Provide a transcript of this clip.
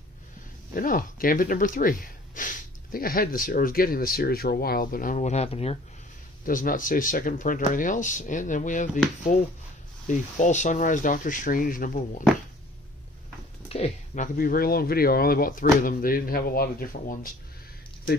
And now, Gambit number 3. I think I had this, or was getting this series for a while, but I don't know what happened here. Does not say second print or anything else. And then we have the Fall Sunrise Doctor Strange number 1. Okay, not going to be a very long video. I only bought 3 of them. They didn't have a lot of different ones. If they